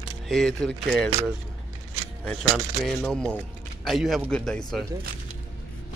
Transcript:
Head to the cash register. Ain't trying to spend no more. Hey, you have a good day, sir.